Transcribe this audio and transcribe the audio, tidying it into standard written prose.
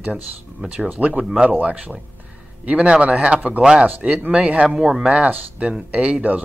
Dense materials. Liquid metal, actually. Even having a half a glass, it may have more mass than A does.